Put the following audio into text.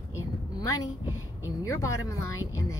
in money in your bottom line, and